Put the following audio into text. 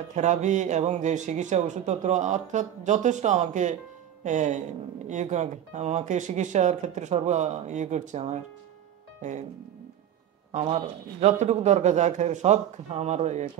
Therapy এবং যে চিকিৎসা ওষুধপত্র অর্থাৎ যথেষ্ট আমাকে চিকিৎসার ক্ষেত্রে সর্ব ইয়ে করছে। আমার যতটুকু দরকার যা সব আমার।